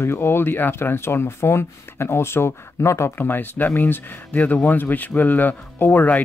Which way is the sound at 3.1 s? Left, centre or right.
Left.